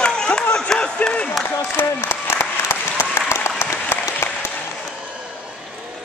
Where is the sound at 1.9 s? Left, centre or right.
Left.